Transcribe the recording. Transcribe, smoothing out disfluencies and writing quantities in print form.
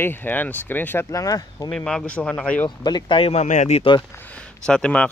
Ayan, screenshot lang ha. Kung may magustuhan na kayo. Balik tayo mamaya dito sa ating mga